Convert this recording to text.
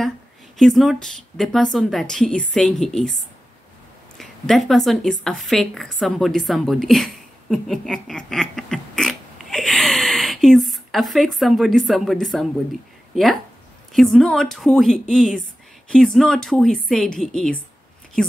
He's not the person that he is saying he is. That person is a fake somebody, somebody. He's a fake somebody, somebody, somebody. Yeah? He's not who he is. He's not who he said he is. He's